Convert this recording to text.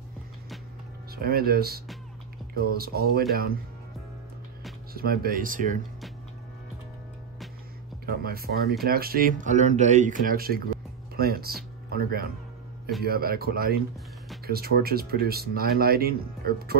So I made this, goes all the way down. This is my base here. Got my farm. You can actually, I learned today, you can actually grow plants underground if you have adequate lighting, because torches produce 9 lighting, or